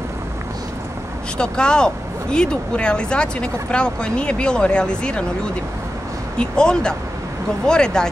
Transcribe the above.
Što kao idu u realizaciju nekog prava koje nije bilo realizirano ljudima. I onda govore da je